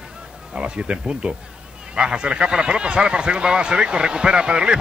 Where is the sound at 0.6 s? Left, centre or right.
Right.